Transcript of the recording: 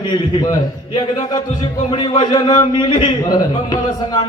मेली. एकदा का तुझी कोंबडी वजन मेली, मग मला सांग.